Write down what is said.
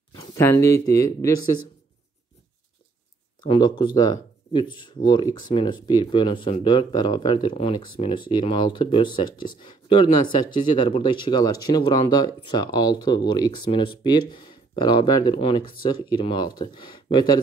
Tənlikdir. Bilirsiniz, 19-da 3 vur x minus 1 bölünsün 4 bərabərdir 10x minus 26 böl 8. 4 ilə 8 gedər, burada 2 qalar. 2-ni vuranda 3-ə 6 vur x minus 1 bərabərdir 10x çıx 26. Mötərizə.